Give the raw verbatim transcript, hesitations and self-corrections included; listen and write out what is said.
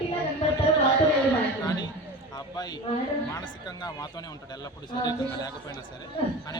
కానీ ఆ అబ్బాయి మానసికంగా మాతోనే ఉంటాడు ఎల్లప్పుడూ, శారీరకంగా లేకపోయినా సరే. అనే.